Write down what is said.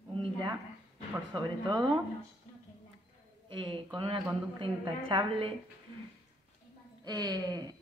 Humildad por sobre todo, con una conducta intachable.